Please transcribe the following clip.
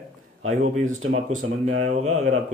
I hope ये system आपको समझ में आया होगा। अगर आपको